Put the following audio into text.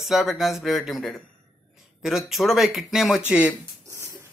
Technology Private Limited. ఈరోజు చూడబోయే kit name వచ్చి